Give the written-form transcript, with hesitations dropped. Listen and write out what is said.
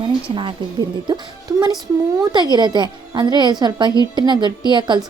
ಚೆನ್ನಾಗಿ ಬಂದಿತ್ತು. ತುಂಬಾ ಸ್ಮೂತಾಗಿರುತ್ತೆ. ಅಂದರೆ ಸ್ವಲ್ಪ ಹಿಟ್ಟನ್ನ ಗಟ್ಟಿಯಾಗಿ.